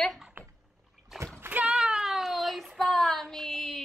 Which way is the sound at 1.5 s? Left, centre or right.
Right.